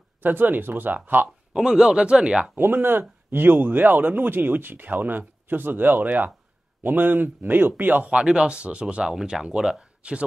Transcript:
在这里是不是啊？好，我们 L 在这里啊，我们呢有 L 的路径有几条呢？就是 L 的呀，我们没有必要画六标识，是不是啊？我们讲过的，其实。